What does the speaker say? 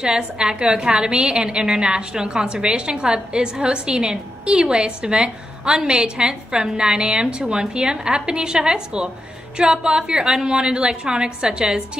BHS Eco Academy and International Conservation Club is hosting an e-waste event on May 10th from 9 a.m. to 1 p.m. at Benicia High School. Drop off your unwanted electronics such as